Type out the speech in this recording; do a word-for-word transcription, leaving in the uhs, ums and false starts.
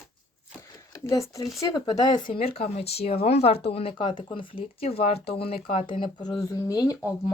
Для стрільців випадає семірка мечів. Вам варто уникати конфліктів, варто уникати непорозумінь, обманів.